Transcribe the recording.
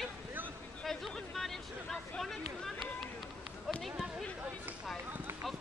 Versuchen mal den Schritt nach vorne zu machen und nicht nach hinten umzufallen. Auf